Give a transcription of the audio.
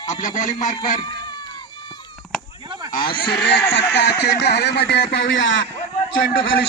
आपल्या बॉलिंग मार्कवर. आज सुरेख फटका, चेंडू हवेमध्ये आहे, पाहूया चेंडू खाली.